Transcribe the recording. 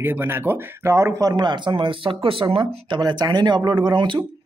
Video बनाएको। र अरू फर्मुलाहरू छन्, म सकेसम्म तपाईँलाई चाँडै नै अपलोड गराउँछु।